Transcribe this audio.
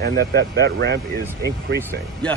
And that ramp is increasing.